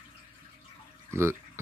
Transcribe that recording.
Look.